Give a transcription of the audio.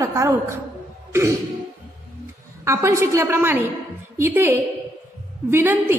प्रकार ओळखा. आपण शिकल्याप्रमाणे इथे विनंती.